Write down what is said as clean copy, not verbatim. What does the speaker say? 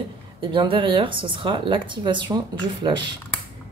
Et bien derrière, ce sera l'activation du flash.